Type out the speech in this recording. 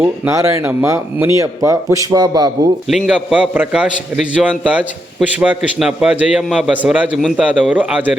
ನಾರಾಯಣಮ್ಮ, ಮುನಿಯಪ್ಪ, ಪುಷ್ಪಾ ಬಾಬು, ಲಿಂಗಪ್ಪ, ಪ್ರಕಾಶ್, ರಿಜ್ವಾನ್ ತಾಜ್, ಪುಷ್ಪಾ ಕೃಷ್ಣಪ್ಪ, ಜಯಮ್ಮ ಬಸವರಾಜ್ ಮುಂತಾದವರು ಹಾಜರಿದ್ದರು.